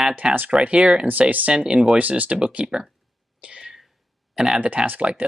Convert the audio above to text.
Add task right here and say send invoices to Bkper, and add the task like this.